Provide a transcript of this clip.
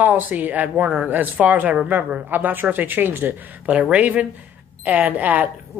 Policy at Warner, as far as I remember. I'm not sure if they changed it, but at Raven and at